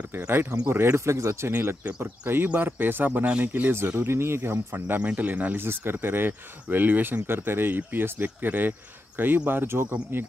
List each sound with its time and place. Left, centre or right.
0.7 s speech: right
1.5 s speech: right
1.9 s speech: right
3.7 s speech: right
5.6 s speech: right